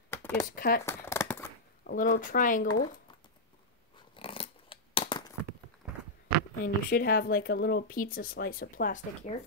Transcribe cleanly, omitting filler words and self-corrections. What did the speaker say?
Just cut a little triangle, and you should have like a little pizza slice of plastic here.